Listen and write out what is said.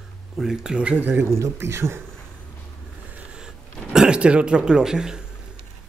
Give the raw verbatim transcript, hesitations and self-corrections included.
Con el closet del segundo piso. Este es otro closet.